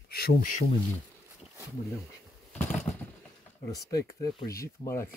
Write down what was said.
Shumë, shumë e mirë. Shumë e lëngshme. Respekte për gjithë.